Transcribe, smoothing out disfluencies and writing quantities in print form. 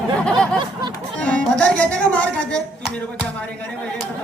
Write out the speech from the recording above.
पदर घेते का मार खाते? तू मेरे को क्या मारेगा रे भाई?